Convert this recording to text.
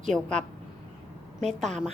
เกี่ยวกับ เมตตาม